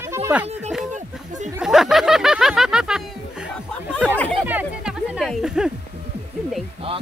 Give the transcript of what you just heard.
Hindi.